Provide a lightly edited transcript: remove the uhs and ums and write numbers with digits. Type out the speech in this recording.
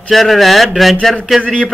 है, ड्रेंचर के जरिए।